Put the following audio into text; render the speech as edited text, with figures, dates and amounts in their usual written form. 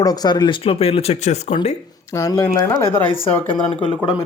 కూడా ఒకసారి లిస్ట్లో పేర్లు చెక్ చేసుకోండి. ఆన్లైన్లో అయినా లేదా రైతు సేవా కేంద్రానికి వెళ్ళి కూడా మీరు.